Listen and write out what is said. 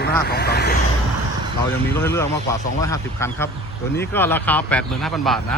05237 เรายังมีรถให้เลือกมากกว่า 250 คันครับ ตัวนี้ก็ราคา 85,000 บาทนะ